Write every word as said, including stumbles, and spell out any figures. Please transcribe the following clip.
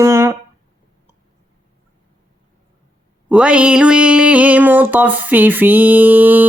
വൈലുൽ ലിൽ മുത്തഫിഫീൻ.